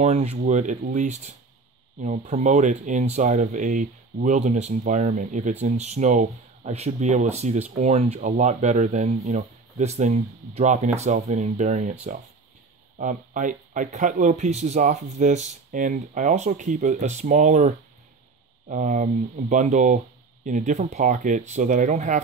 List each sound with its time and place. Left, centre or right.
0.0 s speech: right
12.9 s speech: right